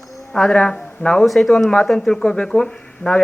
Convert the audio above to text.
ಆದ್ರೆ ನಾವು ಸಹಿತ ಒಂದು ಮಾತನ್ನು ತಿಳ್ಕೊಬೇಕು. ನಾವು.